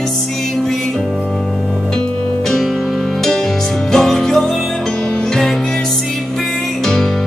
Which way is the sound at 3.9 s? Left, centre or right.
Centre.